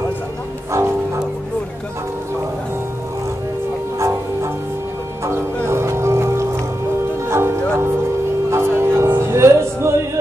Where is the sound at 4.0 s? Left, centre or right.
Right.